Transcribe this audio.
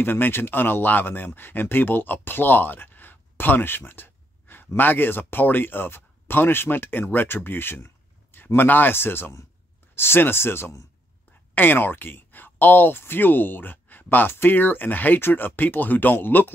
Even mention unaliving them, and people applaud punishment. MAGA is a party of punishment and retribution, maniacism, cynicism, anarchy, all fueled by fear and hatred of people who don't look